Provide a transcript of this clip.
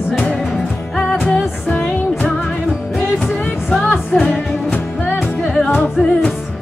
At the same time, it's exhausting. Let's get off this.